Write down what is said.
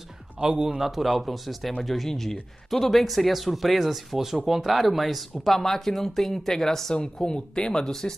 Algo natural para um sistema de hoje em dia. Tudo bem que seria surpresa se fosse o contrário, mas o Pamac não tem integração com o tema do sistema.